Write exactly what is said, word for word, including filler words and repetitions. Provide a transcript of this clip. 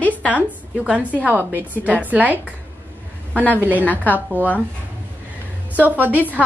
Distance, you can see how a bedsitter looks like. Ona vile inakaa poa. So for this.